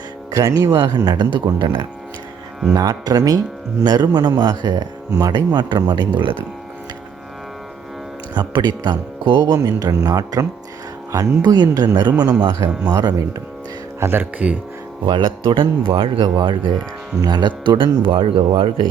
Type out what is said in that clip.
கனிவாக நடந்து கொண்டனர். நாற்றமே நறுமணமாக மடைமாற்றம் அடைந்துள்ளது. அப்படித்தான் கோபம் என்ற நாற்றம் அன்பு என்ற நறுமணமாக மாற வேண்டும். அதற்கு வளத்துடன் வாழ்க வாழ்க, நலத்துடன் வாழ்க வாழ்க.